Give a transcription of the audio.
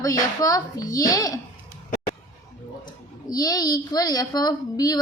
அப்போ f of a equal f of b.